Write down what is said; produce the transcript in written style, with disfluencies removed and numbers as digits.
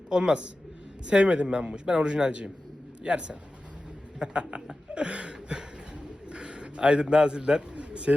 Olmaz. Sevmedim ben bu işi. Ben orijinalciyim. Yersen. Aydın Nazil'den.